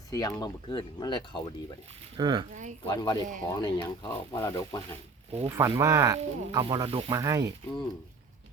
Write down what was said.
เสียงมาเมื่อคืนมันเลยเข้าดีบัดนี้ เออ วันว่าได้ของในหยังเขาเอามรดกมาให้ โอ้ฝันว่าเอามรดกมาให้ อืม